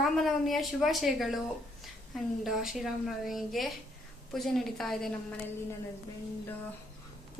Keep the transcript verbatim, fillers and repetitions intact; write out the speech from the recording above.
ರಾಮನವಮಿಯ ಶುಭಾಶಯಗಳು. ಆ್ಯಂಡ್ ಶ್ರೀರಾಮನವಮಿಗೆ ಪೂಜೆ ನಡೀತಾ ಇದೆ ನಮ್ಮ ಮನೆಯಲ್ಲಿ. ನನ್ನ ಹಸ್ಬೆಂಡ್.